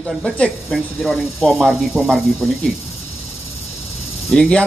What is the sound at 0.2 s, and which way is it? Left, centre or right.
Speech, centre.